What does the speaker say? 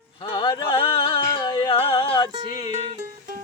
হারায়াছি।